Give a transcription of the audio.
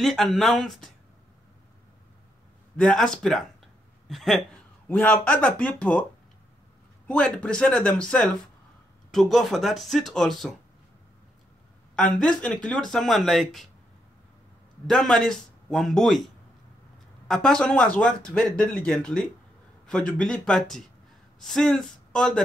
Announced their aspirant, we have other people who had presented themselves to go for that seat also. And this includes someone like Damaris Wambui, a person who has worked very diligently for Jubilee Party since all the